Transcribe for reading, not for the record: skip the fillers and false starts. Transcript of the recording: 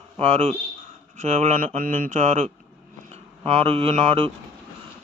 వారు సేవలను అందించారు. వారు ఈనాడు.